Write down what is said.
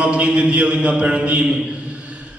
Të lindi dielli nga perëndimi.